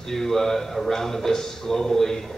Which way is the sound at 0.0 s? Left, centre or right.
Centre.